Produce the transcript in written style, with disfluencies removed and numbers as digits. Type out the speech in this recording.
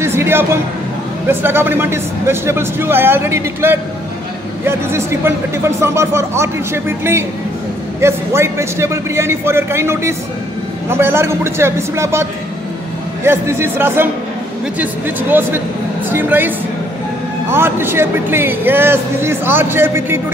Is idiyappam. Best accompaniment is vegetable stew. I already declared. Yeah, this is tiffin sambar for art in shape idli. Yes, white vegetable biryani for your kind notice. நம்ம எல்லாருக்கும் பிடிச்ச bisibelebath. Yes, this is rasam, which goes with steam rice. Heart shape idli. Yes, this is heart shape idli today.